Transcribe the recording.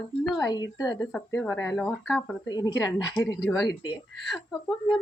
അന്ന് വൈകിട്ട് തന്നെ സത്യം പറയാമല്ലോ, ഓർക്കാപ്പുറത്ത് എനിക്ക് 2000 രൂപ കിട്ടിയേ. അപ്പോൾ ഞാൻ.